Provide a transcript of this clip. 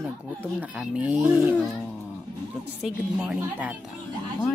Nagutom na kami. Oh. Say good morning, Tata.